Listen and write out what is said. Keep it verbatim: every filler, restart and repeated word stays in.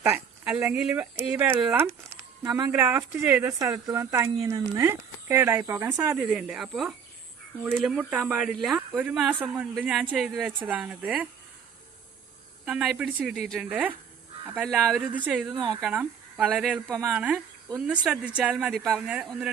അല്ലെങ്കിൽ ഈ വെള്ളം നമ്മൾ ഗ്രാഫ്റ്റ് ചെയ്ത സ്ഥലത്ത് വന്ന് തങ്ങി നിന്ന് കേടായി പോകാൻ സാധ്യതയുണ്ട്. അപ്പോൾ മുകളിലും മുട്ടാൻ പാടില്ല. ഒരു മാസം മുൻപ് ഞാൻ ചെയ്തു വെച്ചതാണിത്. നന്നായി പിടിച്ചു കിട്ടിയിട്ടുണ്ട്. അപ്പം എല്ലാവരും ഇത് ചെയ്ത് നോക്കണം. വളരെ എളുപ്പമാണ്. ഒന്ന് ശ്രദ്ധിച്ചാൽ മതി. പറഞ്ഞ ഒന്ന്.